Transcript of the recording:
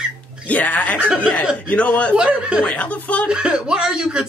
Yeah, actually, yeah. You know what? Fair point. How the fuck? What are you?